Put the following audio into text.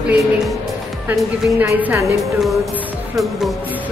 Explaining and giving nice anecdotes from books.